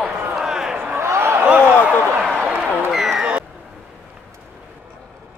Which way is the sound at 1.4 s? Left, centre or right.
Centre.